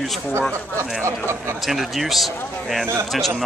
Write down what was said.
Used for and intended use and the potential.